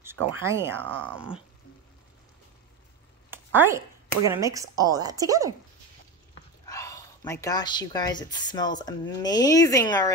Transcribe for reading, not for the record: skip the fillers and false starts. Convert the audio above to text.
Just go ham. All right, we're gonna mix all that together. Oh my gosh, you guys, it smells amazing already.